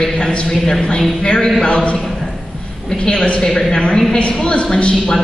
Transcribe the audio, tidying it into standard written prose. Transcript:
Chemistry, and they're playing very well together. Michaela's favorite memory in high school is when she won